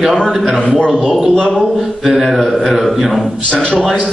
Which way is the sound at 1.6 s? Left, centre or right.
Centre.